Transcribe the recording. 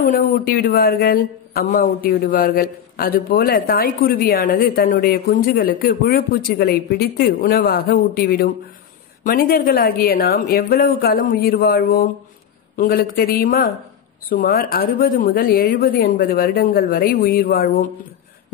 உணவு ஊட்டி விடுவார்கள்? அம்மா ஊட்டி விடுவார்கள். அதுபோல தாய்க்குருவியானது தன்னுடைய குஞ்சுகளுக்கு புழு பூச்சிகளை பிடித்து உணவாக ஊட்டிவிடும். மனிதர்களாகிய நாம் எவ்வளவு காலம் உயிர் வாழ்வோம்? உங்களுக்கு தெரியுமா? சுமார் 60 முதல் 70-80 வருடங்கள் வரை உயிர் வாழ்வோம்.